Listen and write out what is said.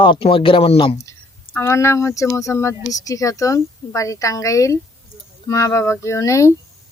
আর তোমার গ্রামের নাম? আমার নাম হচ্ছে মোসাম্মদ বৃষ্টি খাতুন, বাড়ি টাঙ্গাইল, মা বাবা কেউ নেই।